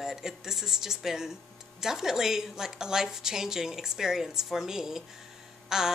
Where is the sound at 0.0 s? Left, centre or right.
Centre.